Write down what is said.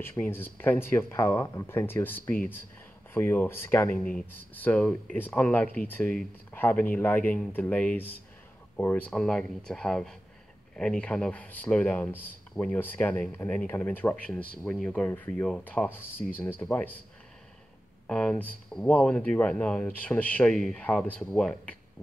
Which means there's plenty of power and plenty of speed for your scanning needs. So it's unlikely to have any lagging delays, or it's unlikely to have any kind of slowdowns when you're scanning and any kind of interruptions when you're going through your tasks using this device. And what I want to do right now is I just want to show you how this would work.